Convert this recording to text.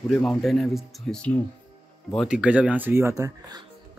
पूरे माउंटेन है with snow, बहुत ही गजब यहाँ से व्यू आता है।